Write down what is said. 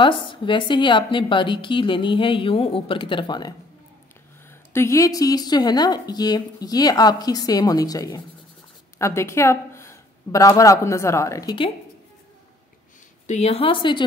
बस वैसे ही आपने बारीकी लेनी है, यूं ऊपर की तरफ आना है। तो ये चीज़ जो है ना, ये आपकी सेम होनी चाहिए। अब देखिए आप बराबर आपको नज़र आ रहा है, ठीक है। तो यहाँ से जो